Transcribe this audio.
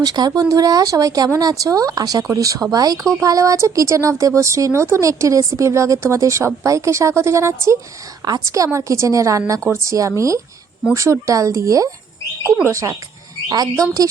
নমস্কার বন্ধুরা, সবাই কেমন আছো? আশা করি সবাই খুব ভালো আছো। কিচেন অফ দেবশ্রী নতুন একটি রেসিপি ব্লগে তোমাদের সবাইকে স্বাগত জানাচ্ছি। আজকে আমার কিচেনে রান্না করছি আমি মুসুর ডাল দিয়ে কুমড়ো শাক। একদম ঠিক।